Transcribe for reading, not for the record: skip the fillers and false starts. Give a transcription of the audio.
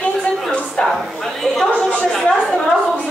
500 plus, tak. To, że w 16 roku.